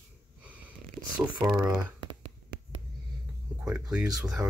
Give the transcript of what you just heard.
So far, I'm quite pleased with how